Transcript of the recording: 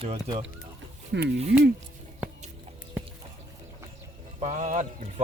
เจอ เจอ ป๊าด เป็นฟ